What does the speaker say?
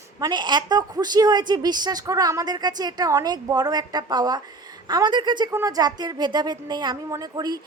মানে এত খুশি হয়েছি, বিশ্বাস করো, আমাদের কাছে এটা অনেক বড় একটা পাওয়া। আমাদের কাছে কোনো জাতের ভেদাভেদ নেই। আমি মনে করি।